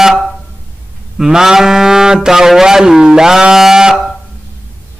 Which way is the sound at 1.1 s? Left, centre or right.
Centre.